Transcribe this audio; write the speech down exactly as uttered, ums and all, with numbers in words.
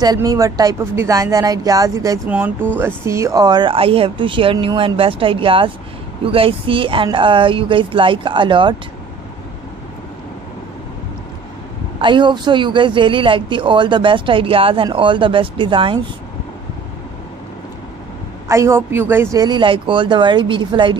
Tell me what type of designs and ideas you guys want to see, or I have to share new and best ideas you guys see and uh, you guys like a lot. I hope so you guys really like the all the best ideas and all the best designs. I hope you guys really like all the very beautiful ideas.